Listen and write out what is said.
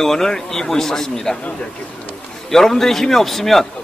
의원을 이고 있었습니다. 여러분들의 힘이 없으면